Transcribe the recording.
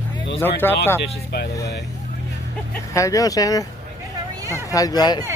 Those aren't dog dishes, by the way. How you doing, Sandra? Good, how are you? Hi, guys.